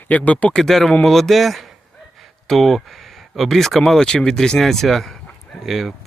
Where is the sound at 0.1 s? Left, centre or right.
Left.